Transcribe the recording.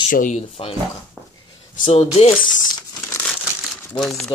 Show you the final copy. So this was the